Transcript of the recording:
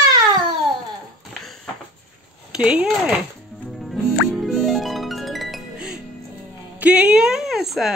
Quem é? Quem é essa?